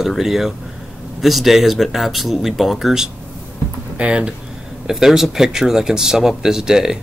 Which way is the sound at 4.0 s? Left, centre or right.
Right.